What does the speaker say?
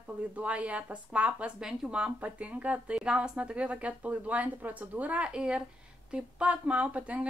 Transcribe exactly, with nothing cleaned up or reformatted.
Atpalaiduoja tas kvapas, bent jau man patinka, tai gaunasi, na, tikrai tokia atpalaiduojanti procedūra ir taip pat man patinka.